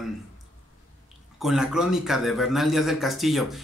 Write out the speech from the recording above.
Con la crónica de Bernal Díaz del Castillo.